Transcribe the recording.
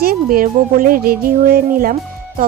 বেরোবো বলে রেডি হয়ে নিলাম।